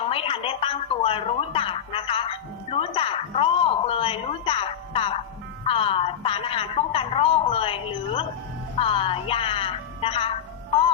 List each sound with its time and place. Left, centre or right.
0.0 s a woman's voice: centre